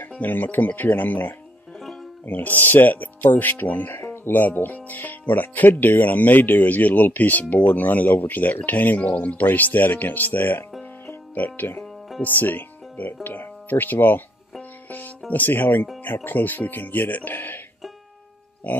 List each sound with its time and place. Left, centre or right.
0.2 s speech: left
4.0 s music: left
4.3 s speech: left
14.9 s music: left
16.3 s speech: left